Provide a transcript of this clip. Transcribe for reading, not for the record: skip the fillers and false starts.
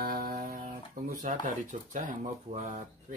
Pengusaha dari Jogja yang mau buat.